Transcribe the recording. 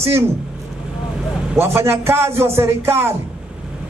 Simu, wafanyakazi wa serikali.